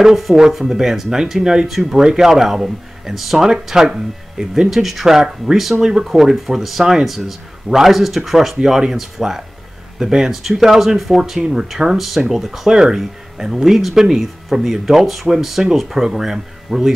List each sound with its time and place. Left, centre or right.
0.0 s speech: centre
1.7 s speech: centre
5.8 s speech: centre